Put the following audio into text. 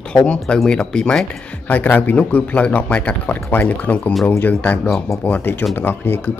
ធំផ្លូវមេ12ម៉ែត្រហើយក្រៅពីនោះគឺផ្លូវ10ម៉ែត្រកាត់ខ្វាត់ខ្វែងនៅក្នុងគម្រោងយើងតែម្ដងបងប្អូនអតិថិជនទាំងអស់គ្នាគឺ។